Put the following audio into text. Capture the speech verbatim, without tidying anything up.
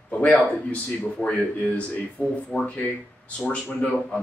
The layout that you see before you is a full four K source window on